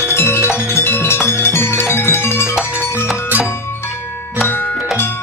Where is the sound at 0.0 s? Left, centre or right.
Left.